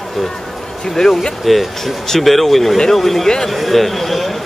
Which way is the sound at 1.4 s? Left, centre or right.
Centre.